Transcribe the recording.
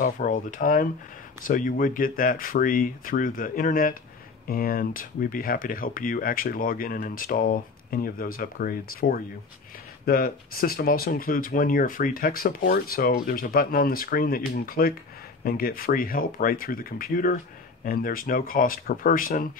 Software all the time. So you would get that free through the internet, and we'd be happy to help you actually log in and install any of those upgrades for you. The system also includes 1 year of free tech support, so there's a button on the screen that you can click and get free help right through the computer, and there's no cost per person.